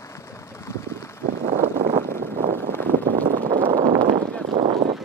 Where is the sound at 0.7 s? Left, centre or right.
Left.